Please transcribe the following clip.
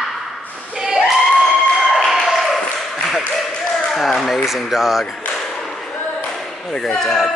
Amazing dog. What a great dog.